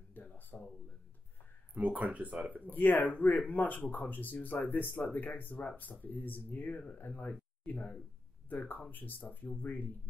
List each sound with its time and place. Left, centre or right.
0.1 s a sound: left
1.7 s speech: right
2.7 s speech: left